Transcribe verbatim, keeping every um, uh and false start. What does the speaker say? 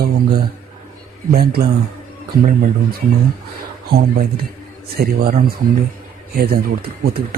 உங்கள் பேங்க்கில் கம்ப்ளைண்ட் பண்ணிடுவேன்னு சொன்னதும் அவனும் பயந்துட்டு சரி வரேன்னு சொல்லி ஏஜென்ட் ஒருத்தர் ஒத்துக்கிட்டான்.